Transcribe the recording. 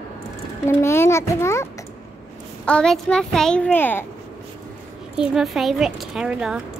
The man at the back? Oh, that's my favourite. He's my favourite character.